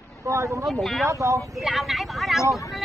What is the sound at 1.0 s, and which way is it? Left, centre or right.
Speech, right.